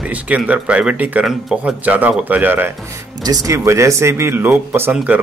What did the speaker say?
देश के अंदर प्राइवेटीकरण बहुत ज़्यादा होता जा रहा है, जिसकी वजह से भी लोग पसंद कर।